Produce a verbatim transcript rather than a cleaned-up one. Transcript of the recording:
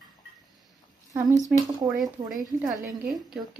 हम इसमें पकौड़े थोड़े ही डालेंगे क्योंकि।